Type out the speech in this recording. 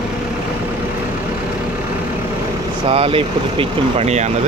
சாலை புதுப்பிக்கும் பணியானது.